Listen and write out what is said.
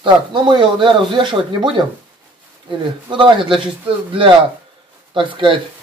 Так, ну мы ее, наверное, взвешивать не будем. Или, ну давайте для, так сказать,